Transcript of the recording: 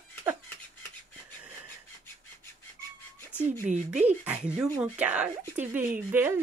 Petit bébé, allô mon cœur, t'es bien belle.